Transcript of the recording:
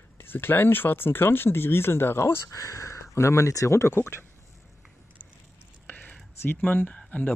Diese kleinen schwarzen Körnchen, die rieseln da raus. Und wenn man jetzt hier runter guckt, sieht man an der